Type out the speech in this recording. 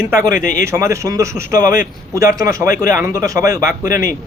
চিন্তা করে যে এই সমাজে সুন্দর সুষ্ঠুভাবে পূজা অর্চনা সবাই করে আনন্দটা সবাই ভাগ করে নিই।